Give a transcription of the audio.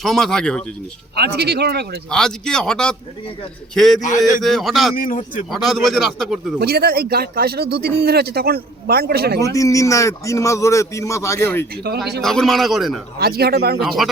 6 মাস আগে হয়েছে জিনিসটা। আজকে কি ঘটনা ঘটেছে? আজকে হঠাৎ খেয়ে দিয়ে এসে হঠাৎ হঠাৎ বলছে রাস্তা করতে দেবো। বলছি দাদা, এই কাজটা তো 2-3 দিন ধরে হচ্ছে, তখন বারণ করেছিল নাকি? 2-3 দিন না, 3 মাস ধরে, 3 মাস আগে হয়েছে, তখন মানা করে না। আজকে হঠাৎ বারণ করছে। হঠাৎ।